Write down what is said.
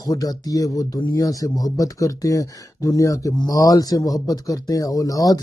हो जाती है। वो दुनिया से मोहब्बत करते हैं, दुनिया के माल से मोहब्बत करते हैं, औलाद।